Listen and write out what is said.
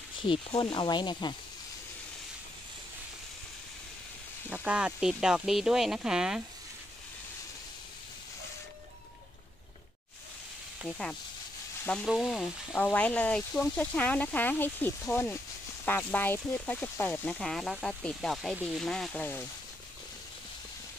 ฉีดพ่นเอาไว้นะคะ แล้วก็ติดดอกดีด้วยนะคะ นี่ค่ะ บำรุงเอาไว้เลยช่วงเช้าๆนะคะให้ฉีดพ่นปากใบพืชเขาจะเปิดนะคะแล้วก็ติดดอกได้ดีมากเลย